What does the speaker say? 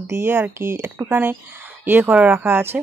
দিয়ে আর কি একটুখানি ইয়ে করে রাখা আছে।